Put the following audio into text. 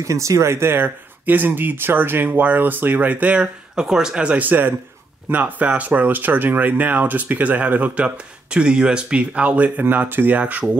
You can see right there is indeed charging wirelessly right there. Of course, as I said, not fast wireless charging right now just because I have it hooked up to the USB outlet and not to the actual.